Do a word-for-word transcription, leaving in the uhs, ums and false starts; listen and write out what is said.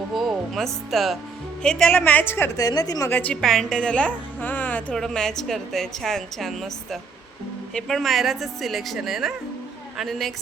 हो, मस्त. हे त्याला मॅच करतंय ना, ती मगाची पॅन्ट आहे त्याला. हां, थोडं मॅच करतंय. छान छान, मस्त. हे पण मायराचंच सिलेक्शन आहे ना? आणि नेक्स्ट.